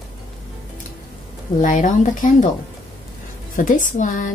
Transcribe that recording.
Light on the candle. For this one,